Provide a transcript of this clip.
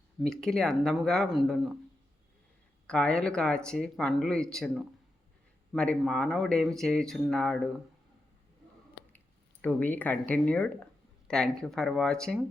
మిక్కిలి అందముగా ఉండును. కాయలు కాచి పండ్లు ఇచ్చును. మరి మానవుడేమి చేయుచున్నాడు? To be continued. Thank you for watching.